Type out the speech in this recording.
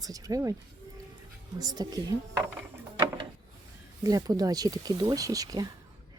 Гривень. Ось такі. Для подачі такі дощечки.